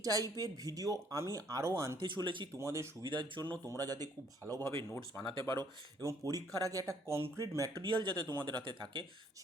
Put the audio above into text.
টাইপের ভিডিও আমি আরও আনতে চলেছি তোমাদের সুবিধার জন্য, তোমরা যাতে খুব ভালোভাবে নোটস বানাতে পারো এবং পরীক্ষার আগে একটা কংক্রিট ম্যাটেরিয়াল যাতে তোমাদের হাতে থাকে।